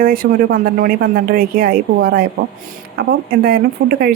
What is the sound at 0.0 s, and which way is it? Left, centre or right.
Speech, right.